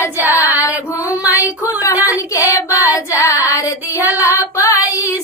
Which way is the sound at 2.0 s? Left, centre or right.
Left.